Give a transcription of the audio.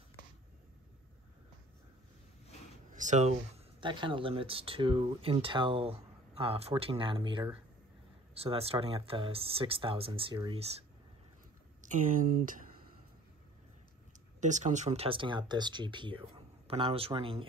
So that kind of limits to Intel 14 nanometer. So that's starting at the 6000 series. And this comes from testing out this GPU. When I was running